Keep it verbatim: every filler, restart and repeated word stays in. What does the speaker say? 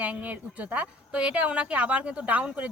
এর উচ্চতা। তো এটা ওনাকে আবার কিন্তু ডাউন করে।